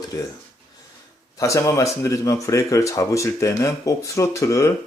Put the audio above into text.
드려요. 다시 한번 말씀드리지만 브레이크를 잡으실 때는 꼭 스로틀을